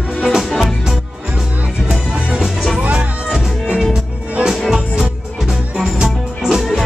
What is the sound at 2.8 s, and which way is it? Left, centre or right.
Music, right.